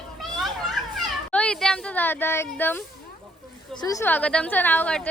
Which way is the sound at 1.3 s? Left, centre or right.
Centre.